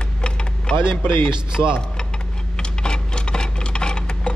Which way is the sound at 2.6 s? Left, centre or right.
Left.